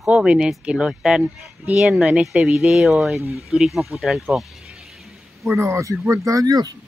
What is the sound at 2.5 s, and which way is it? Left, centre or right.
Speech, centre.